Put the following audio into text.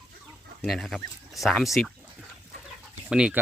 เนี่ยนะครับ 30 มันนี่ก็